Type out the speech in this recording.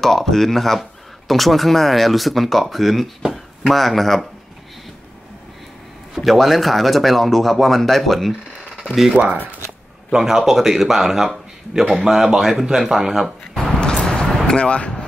เกาะพื้นนะครับ ตรงช่วงข้างหน้าเนี่ยรู้สึกมันเกาะพื้น มากนะครับ เดี๋ยววันเล่นขาก็จะไปลองดูครับว่ามันได้ผล ดีกว่า รองเท้าปกติหรือเปล่านะครับ เดี๋ยวผมมาบอกให้เพื่อนๆฟังนะครับ ไงวะ?